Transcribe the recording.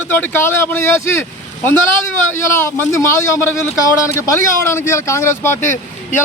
తోటి కాలయాపన చేసి వందలాది ఇలా మంది మాదిగ అమరవీరులు కావడానికి, బలి కావడానికి ఇలా కాంగ్రెస్ పార్టీ ఇలా.